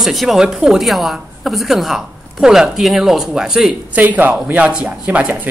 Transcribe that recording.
水，细胞会破掉啊，那不是更好？破了 DNA 漏出来，所以这一个我们要钾，先把钾圈。